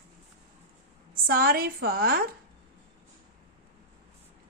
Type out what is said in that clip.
Sorry for.